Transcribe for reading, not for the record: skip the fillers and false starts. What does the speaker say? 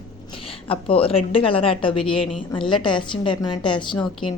അപ്പോൾ റെഡ് കളറാട്ടോ ബിരിയാണി. നല്ല ടേസ്റ്റ് ഉണ്ടായിരുന്നു. ഞാൻ ടേസ്റ്റ് നോക്കി.